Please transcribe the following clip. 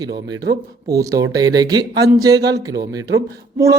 കിലോമീറ്ററും പൂത്തോട്ടയിലേക്ക് 5.25 കിലോമീറ്ററും.